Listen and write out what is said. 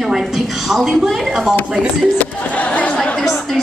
I'd pick Hollywood of all places. There's